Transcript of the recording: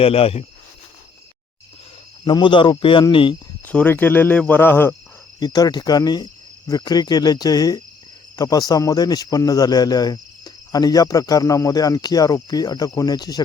आले आहे. नमूद आरोपी यांनी चोरी केलेले वराह इतर ठिकाणी विक्री केल्याचेही तपासामध्ये निष्पन्न झाले आले आहे आणि या प्रकरणामध्ये आणखी आरोपी अटक होण्याची शक्यता.